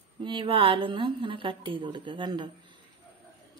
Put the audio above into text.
ഇനി ഈ വാലൊന്ന് ഇങ്ങനെ കട്ട് ചെയ്ത് കൊടുക്കുക. കണ്ടോ?